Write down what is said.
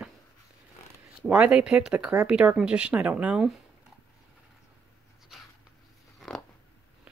Why they picked the crappy Dark Magician, I don't know.